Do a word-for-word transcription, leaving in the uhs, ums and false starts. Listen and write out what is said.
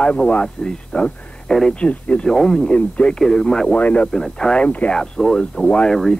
High velocity stuff, and it just, it's only indicative, might wind up in a time capsule as to why everything.